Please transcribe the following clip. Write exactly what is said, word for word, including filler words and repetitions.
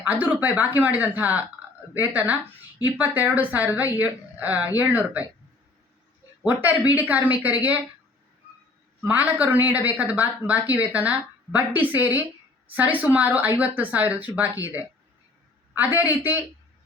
ಅದು ರೂಪಾಯಿ ಬಾಕಿ ಮಾಡಿದಂತಹ ವೇತನ ಇಪ್ಪತ್ತೆರಡು ಸಾವಿರದ ಏಳ್ನೂರು ರೂಪಾಯಿ. ಒಟ್ಟಾರೆ ಬೀಡಿ ಕಾರ್ಮಿಕರಿಗೆ ಮಾಲಕರು ನೀಡಬೇಕಾದ ಬಾ ಬಾಕಿ ವೇತನ ಬಡ್ಡಿ ಸೇರಿ ಸರಿಸುಮಾರು ಐವತ್ತು ಸಾವಿರದಷ್ಟು ಬಾಕಿ ಇದೆ. ಅದೇ ರೀತಿ.